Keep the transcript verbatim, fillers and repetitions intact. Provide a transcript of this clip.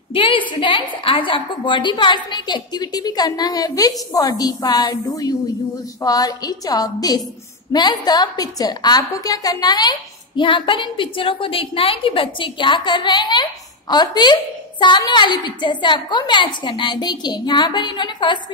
Dear students, आज आपको body parts में एक एक्टिविटी भी करना है। Which body part do you use for each of this, match the picture. आपको क्या करना है, यहाँ पर इन पिक्चरों को देखना है कि बच्चे क्या कर रहे हैं और फिर सामने वाली पिक्चर से आपको मैच करना है। देखिए यहाँ पर इन्होंने फर्स्ट।